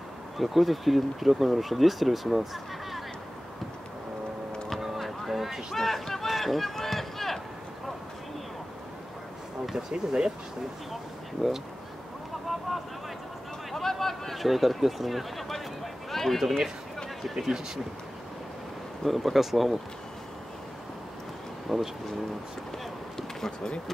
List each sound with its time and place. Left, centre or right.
0.4 s speech: centre
4.6 s vehicle: centre
5.8 s run: centre
9.8 s speech: centre
12.4 s a sound: centre
13.7 s speech: centre
19.0 s speech: centre
21.7 s speech: centre
23.1 s a sound: centre